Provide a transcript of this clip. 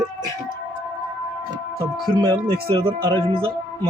Tabii kırmayalım, ekstradan aracımıza.